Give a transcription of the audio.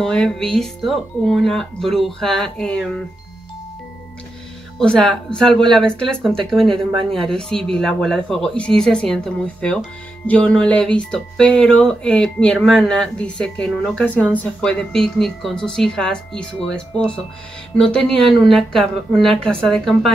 No he visto una bruja, o sea, salvo la vez que les conté que venía de un balneario y sí vi la bola de fuego y sí se siente muy feo. Yo no la he visto, pero mi hermana dice que en una ocasión se fue de picnic con sus hijas y su esposo. No tenían una casa de campaña.